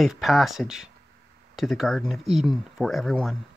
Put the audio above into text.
Safe passage to the Garden of Eden for everyone.